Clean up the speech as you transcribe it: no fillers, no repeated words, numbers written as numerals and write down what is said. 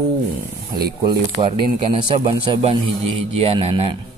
Likulli fardin kana saban-saban hiji-hijianana.